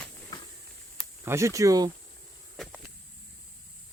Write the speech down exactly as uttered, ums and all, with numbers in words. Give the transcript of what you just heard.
아셨지요?